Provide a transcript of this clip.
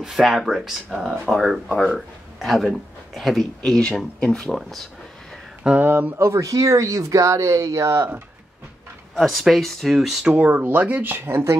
Fabrics have a heavy Asian influence. Over here you've got a space to store luggage and things.